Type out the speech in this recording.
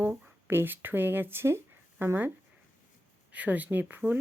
Paste হয়ে গেছে আমার সজনে ফুল।